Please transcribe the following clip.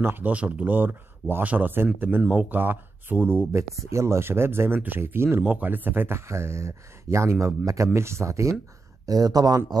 11 دولار و10 سنت من موقع سولو بيتس. يلا يا شباب، زي ما أنتم شايفين الموقع لسه فاتح، يعني ما كملش ساعتين. طبعا.